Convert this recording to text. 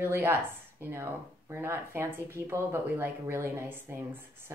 Really us, you know. We're not fancy people, but we like really nice things.